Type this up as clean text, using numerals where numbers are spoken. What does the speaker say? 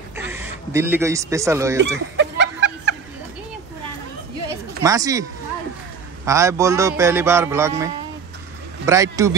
दिल्लीको स्पेशल हो यो चाहिँ। मासी हाय बोल दो पहली बार भ्लग में। Bride to.